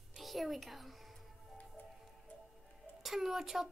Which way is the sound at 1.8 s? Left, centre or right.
Left.